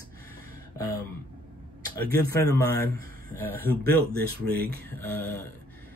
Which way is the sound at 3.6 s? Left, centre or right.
Right.